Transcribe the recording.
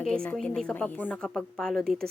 Guys, kung hindi ka pa po nakapag-follow dito.